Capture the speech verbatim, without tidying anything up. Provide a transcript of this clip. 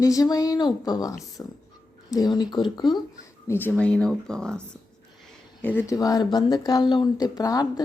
నిజమైన ఉపవాసం, దేవుని కొరకు నిజమైన ఉపవాసం. ఎదుటి వారు బంధకాల్లో ఉంటే ప్రార్థన.